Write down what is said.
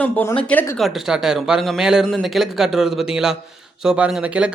போனோன்னா கிழக்கு காற்று ஸ்டார்ட் ஆயிரும். பாருங்கள், மேலே இருந்து இந்த கிழக்கு காற்று வருது பார்த்தீங்களா? ஸோ பாருங்கள், இந்த கிழக்கு.